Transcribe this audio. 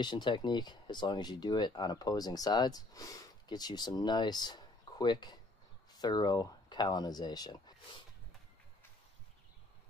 Technique, as long as you do it on opposing sides, gets you some nice, quick, thorough colonization.